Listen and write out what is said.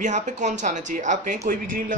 यहाँ पे कौन सा आना चाहिए, आप कहें कोई भी ग्रीन।